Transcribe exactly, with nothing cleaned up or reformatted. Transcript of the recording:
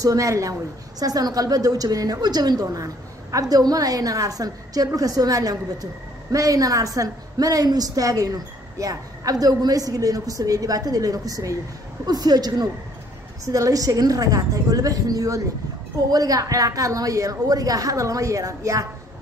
Somaliland wey. Saasaanu qalbada u jabinayna, u jabin doonaana. Cabdow, mana aynan aarsan jeer dhulka Somaliland gubato, ma aynan aarsan, manaynu istaagayno. Ya Cabdow, gumaysigii layna ku sameeyey, dhibaatadii layna ku sameeyey, u feejignow. Sida lay sheegay, nin ragaa tahay oo laba xiniyood leh oo weligaa cilaaqaad lama yeelan oo weligaa hadal lama yeelan yaa.